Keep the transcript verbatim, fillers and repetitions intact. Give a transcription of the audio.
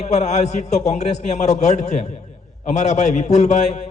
એકવાર આ સીટ તો કોંગ્રેસની અમારો ગઢ છે. અમારા ભાઈ વિપુલભાઈ.